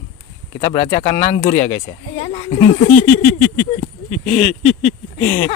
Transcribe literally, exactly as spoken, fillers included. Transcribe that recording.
Kita berarti akan nandur ya guys ya. Ya nandur.